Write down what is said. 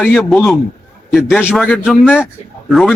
দাঁড়িয়ে বলুন যে দেশভাগের জন্য।